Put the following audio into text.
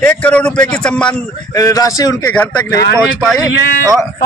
1 करोड़ रुपए की सम्मान राशि उनके घर तक नहीं पहुंच पाई। और।